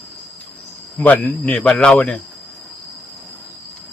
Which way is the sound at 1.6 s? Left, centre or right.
Centre.